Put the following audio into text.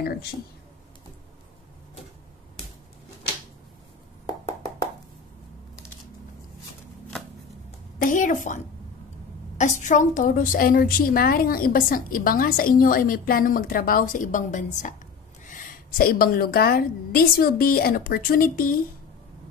Energy. The Hierophant. A strong Taurus energy. Maaaring ang iba nga sa inyo ay may plano magtrabaho sa ibang bansa, sa ibang lugar. This will be an opportunity.